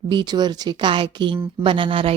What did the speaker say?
बीचवरचे kayaking, banana ride.